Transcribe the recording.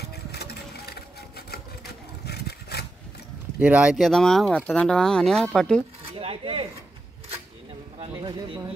ఈ రాయి తీద్దామా వస్తుందంటవా అని పట్టు.